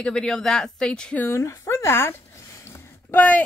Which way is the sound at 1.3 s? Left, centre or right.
Left.